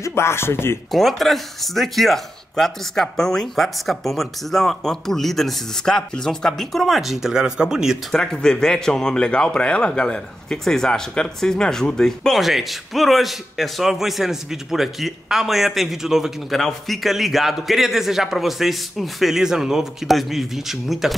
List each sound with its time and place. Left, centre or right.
0.0 s speech: left
0.9 s speech: centre
8.1 s speech: centre
12.4 s speech: centre